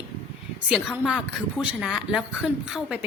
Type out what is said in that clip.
เสียงข้างมากคือผู้ชนะแล้วขึ้นเข้าไปเป็น